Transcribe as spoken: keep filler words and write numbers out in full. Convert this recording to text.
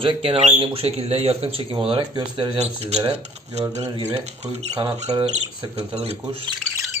Gene aynı bu şekilde yakın çekim olarak göstereceğim sizlere. Gördüğünüz gibi kanatları sıkıntılı bir kuş.